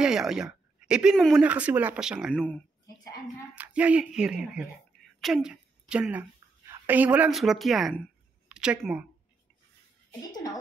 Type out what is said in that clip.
Yeah. Ipin mo muna kasi wala pa siyang ano. Kahit saan ha? Yeah, here, here, here. Diyan, diyan. Diyan lang. Ay, walang sulat yan. Check mo. Eh, dito na.